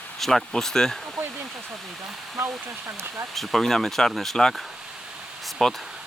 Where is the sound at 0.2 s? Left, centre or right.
Centre.